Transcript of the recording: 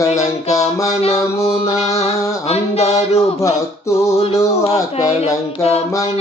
అకళంక మనమున అందరు భక్తులు అకళంక.